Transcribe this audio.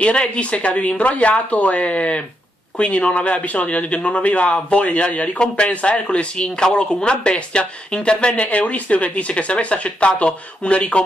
Il re disse che aveva imbrogliato e quindi non aveva bisogno non aveva voglia di dargli la ricompensa. Ercole si incavolò come una bestia. Intervenne Euristeo che disse che se avesse accettato una ricompensa